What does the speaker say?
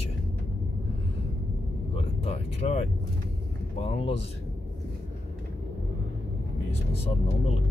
Gore taj kraj, Banlozi. Mi smo sad na Omili.